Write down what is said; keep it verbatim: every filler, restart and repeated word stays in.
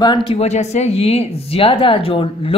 की वजह से ये ज़्यादा जो।